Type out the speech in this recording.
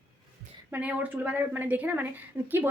মানে ওর চুল বাঁধার মানে দেখে না মানে কি।